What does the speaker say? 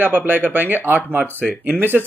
आप अप्लाई कर पाएंगे 8 मार्च से। इनमें से।